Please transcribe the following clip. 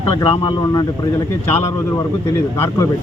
గ్రామాల్లో ఉన్న ప్రజలకి చాలా రోజుల వరకు తెలియదు, డార్క్లో పెట్టి.